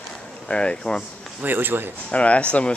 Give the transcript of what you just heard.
Alright, come on. Wait, which way? I don't know, ask them if